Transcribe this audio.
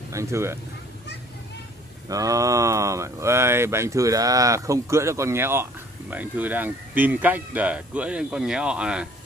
Anh Thư ạ. Đó, ơi, bà anh Thư đã không cưỡi được con nghé ọ. Bà anh Thư đang tìm cách để cưỡi lên con nghé ọ này.